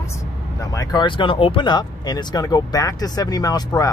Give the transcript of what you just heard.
Now my car is going to open up and it's going to go back to 70 miles per hour.